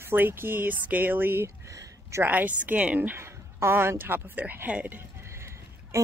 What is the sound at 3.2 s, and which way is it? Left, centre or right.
A woman's voice, right.